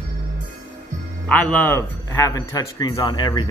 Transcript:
I love having touchscreens on everything.